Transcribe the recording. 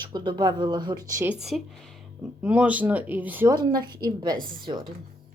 Добавила горчиці. Можна і в зернах, і без зерен.